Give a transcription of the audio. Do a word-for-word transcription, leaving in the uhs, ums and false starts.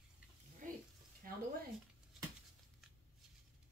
All right, count away.